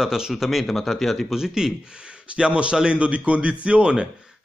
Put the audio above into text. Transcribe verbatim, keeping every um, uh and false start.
Assolutamente, ma tanti lati positivi. Stiamo salendo di condizione.